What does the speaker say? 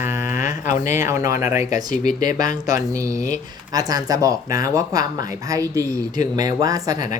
เอาแน่เอานอนอะไรกับชีวิตได้บ้างตอนนี้ อาจารย์จะบอกนะว่าความหมายไพ่ดี ถึงแม้ว่าสถาน